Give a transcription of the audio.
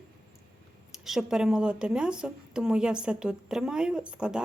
щоб перемолоти м'ясо, тому я все тут тримаю, складаю.